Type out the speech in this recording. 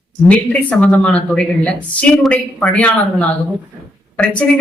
Military சம்பந்தமான துறைகள்ல சீருடை பணியாளர்களாகவும் பிரச்சனைகள்.